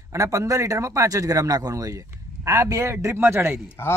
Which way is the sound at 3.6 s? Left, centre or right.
Left.